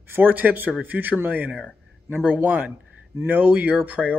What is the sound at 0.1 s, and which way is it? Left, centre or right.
Speech, right.